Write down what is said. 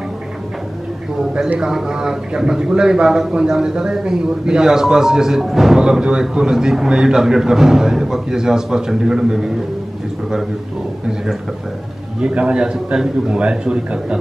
तो पहले कहाँ कहाँ, क्या पंचकूला भी वारदात को अंजाम देता था या कहीं और भी? ये आसपास जैसे मतलब जो एक तो नज़दीक में ही टारगेट करता था ये, बाकी जैसे आसपास चंडीगढ़ में भी इस प्रकार के तो इंसिडेंट करता है। ये कहा जा सकता है कि जो मोबाइल चोरी करता।